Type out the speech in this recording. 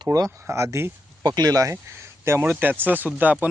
थोडं आधी पकलेलं आहे, त्यामुळे त्याचंसुद्धा आपण.